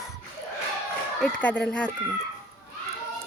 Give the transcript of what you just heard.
ಇಟ್ಕದ್ರಲ್ಲಿ ಹಾಕು ಮತ್ತೆ.